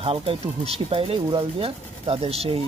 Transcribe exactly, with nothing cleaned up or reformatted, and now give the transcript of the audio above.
হালকা একটু হুসকি পাইলেই উড়াল দিয়া তাদের সেই।